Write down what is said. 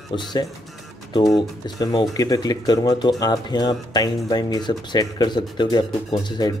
उससे। तो इस पर मैं ओके पे क्लिक करूँगा तो आप यहाँ टाइम वाइम ये सब सेट कर सकते हो कि आपको कौन से साइड।